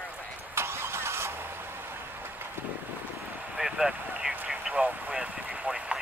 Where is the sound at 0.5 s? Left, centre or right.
Right.